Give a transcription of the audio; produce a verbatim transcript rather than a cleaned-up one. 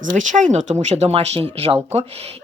Звичайно, тому що домашній жалко.